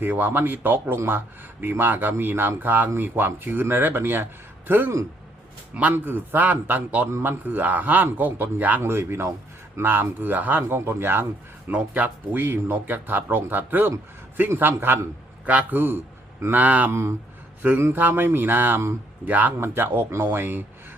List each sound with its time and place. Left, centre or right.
0.0 s speech: right
5.9 s a man's voice: right
8.8 s speech: right
10.6 s speech: right
11.7 s speech: right
15.4 s a man's voice: right
16.9 s speech: right
17.6 s a man's voice: right
19.5 s speech: right